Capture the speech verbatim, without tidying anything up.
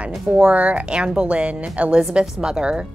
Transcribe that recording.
For Anne Boleyn, Elizabeth's mother.